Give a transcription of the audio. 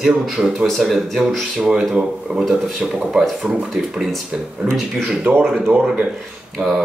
Где лучше, твой совет, где лучше всего вот это все покупать? Фрукты, в принципе. Люди пишут: дорого, дорого.